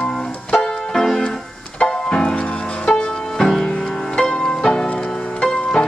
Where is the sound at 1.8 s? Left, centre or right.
Left.